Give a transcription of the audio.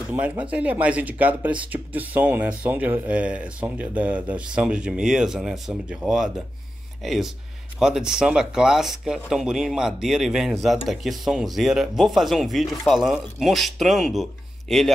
Tudo mais, mas ele é mais indicado para esse tipo de som, né? Som das sambas de mesa, né? Samba de roda. É isso. Roda de samba clássica, tamborim de madeira envernizado tá aqui, sonzeira. Vou fazer um vídeo falando, mostrando ele.